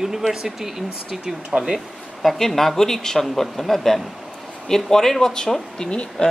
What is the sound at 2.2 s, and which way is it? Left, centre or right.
Speech, centre.